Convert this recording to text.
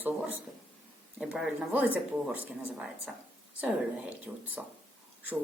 Угорською. І правильна вулиця по-угорськи називається Szőlőhegy utca. Що.